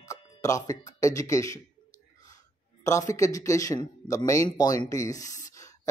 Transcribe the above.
Traffic education. Traffic education, the main point is